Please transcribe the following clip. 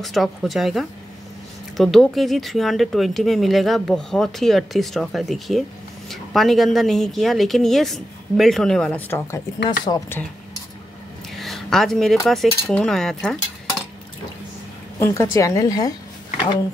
Stock हो जाएगा। तो 2 kg 320 में मिलेगा। बहुत ही अर्थी स्टॉक है, देखिए पानी गंदा नहीं किया, लेकिन ये मेल्ट होने वाला स्टॉक है, इतना सॉफ्ट है। आज मेरे पास एक फ़ोन आया था, उनका चैनल है और।